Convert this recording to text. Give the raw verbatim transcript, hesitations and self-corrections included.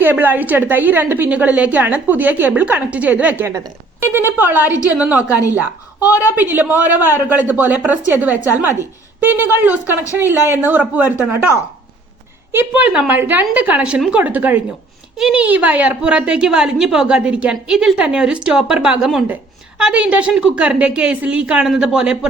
Cable അഴിച്ചെടുത്ത ഈ രണ്ട് പിന്നുകളിലേക്കാണ് പുതിയ കേബിൾ കണക്ട് ചെയ്ത് വെക്കേണ്ടത്. ഇതിന് പൊളാരിറ്റി ഒന്നും നോക്കാനില്ല. ഓരോ പിന്നിലും ഓരോ വയറുകൾ ഇതുപോലെ പ്രസ് ചെയ്ത് വെച്ചാൽ മതി. പിന്നുകൾ ലൂസ് കണക്ഷൻ ഇല്ല എന്ന് ഉറപ്പുവരുത്തണം കേട്ടോ. ഇപ്പോൾ നമ്മൾ രണ്ട് കണക്ഷനും കൊടുത്തു കഴിഞ്ഞു. ഇനി ഈ വയർ പുറത്തേക്ക് വലിഞ്ഞു പോകാതിരിക്കാൻ ഇതിൽ തന്നെ ഒരു സ്റ്റോപ്പർ ഭാഗമുണ്ട്. അത് ഇൻഡക്ഷൻ കുക്കറിന്റെ കേസിൽ ഈ കാണുന്നത് പോലെ.